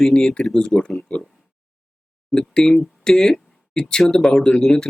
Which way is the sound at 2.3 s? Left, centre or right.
Centre.